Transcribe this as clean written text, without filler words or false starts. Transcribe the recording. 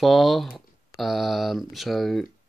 Far. So.